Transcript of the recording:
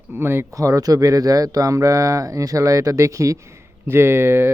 মানে খরচও বেড়ে যায়। তো আমরা ইনশাল্লাহ এটা দেখি যে।